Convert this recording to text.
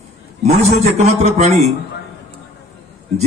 ମଣିଷ ହେଉଛି ଏକମାତ୍ର ପ୍ରାଣୀ।